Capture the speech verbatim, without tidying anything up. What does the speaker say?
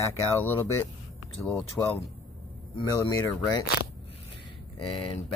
Back out a little bit. It's a little twelve millimeter wrench, and